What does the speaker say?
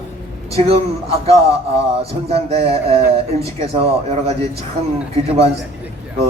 지금 아까 손상대 MC께서 여러 가지 참 귀중한